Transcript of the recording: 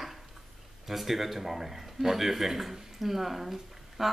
Let's give it to mommy. What do you think? No.